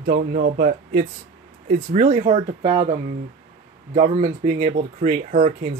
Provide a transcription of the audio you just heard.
Don't know, but it's really hard to fathom governments being able to create hurricanes.